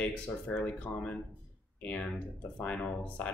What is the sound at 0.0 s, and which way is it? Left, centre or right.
Speech, centre.